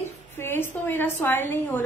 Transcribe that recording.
Face तो मेरा soil नहीं हो रहा।